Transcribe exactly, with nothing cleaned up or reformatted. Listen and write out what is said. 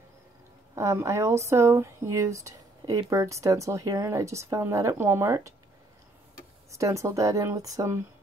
Um, I also used a bird stencil here, and I just found that at Walmart. Stenciled that in with some